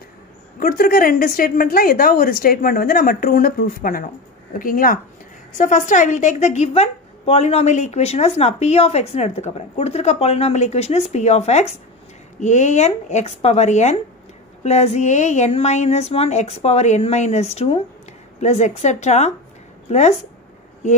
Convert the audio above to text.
கொடுத்துருக்க ரெண்டு ஸ்டேட்மெண்ட்டில் ஏதாவது ஒரு ஸ்டேட்மெண்ட் வந்து நம்ம ட்ரூன்னு ப்ரூஃப் பண்ணணும், ஓகேங்களா? So first I will take the given polynomial equation as நான் p of x னு எடுத்துக்க போகிறேன். கொடுத்துருக்க polynomial equation is p of x an x power n plus a n minus 1 x power n minus 2 plus etc plus.